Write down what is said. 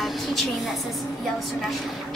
Keychain that says Yellowstone National Park.